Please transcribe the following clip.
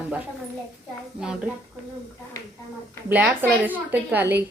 ನೋಡ್ರಿ, black colour ಎಷ್ಟು ಖಾಲಿ.